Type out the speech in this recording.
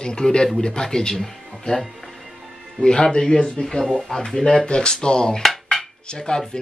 Included with the packaging. Okay, we have the USB cable at Vinatex store. Check out